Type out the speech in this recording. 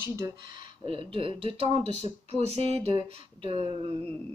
De temps, de se poser, de